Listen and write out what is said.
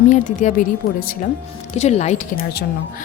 আমি আর দিদিয়া বেরিয়ে পড়েছিলাম কিছু লাইট কেনার জন্য।